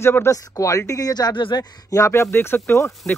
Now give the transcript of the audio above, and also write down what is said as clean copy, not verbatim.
जबरदस्त क्वालिटी के ये चार्जर्स हैं, यहाँ पे आप देख सकते हो। देखो।